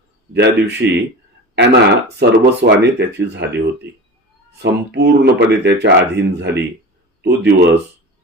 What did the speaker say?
ज्या दिवशी ॲना सर्वस्वाने त्याची झाली होती, संपूर्णपणे त्याच्या अधीन झाली, तो दिवस.